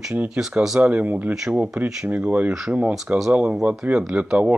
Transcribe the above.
Ученики сказали ему: для чего притчами говоришь им? Он сказал им в ответ: для того,